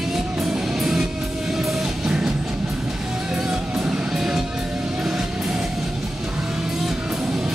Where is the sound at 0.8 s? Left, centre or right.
Centre.